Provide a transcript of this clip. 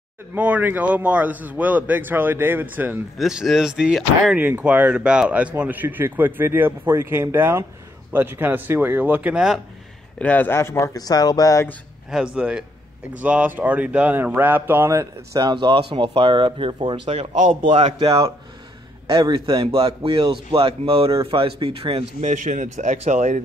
Good morning, Omar. This is Will at Biggs Harley-Davidson. This is the iron you inquired about. I just wanted to shoot you a quick video before you came down, let you kind of see what you're looking at. It has aftermarket saddlebags, has the exhaust already done and wrapped on it. It sounds awesome. I'll fire up here for a second. All blacked out, everything. Black wheels, black motor, 5-speed transmission. It's XL80.